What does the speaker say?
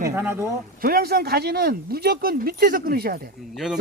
하나도 조장성 가지는 무조건 밑에서 끊으셔야 돼.